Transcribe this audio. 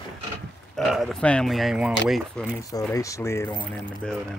The family ain't want to wait for me, so they slid on in the building.